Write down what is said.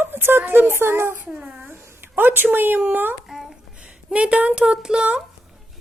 Mı tatlım sana? Açma. Açmayayım mı? Evet. Neden tatlım?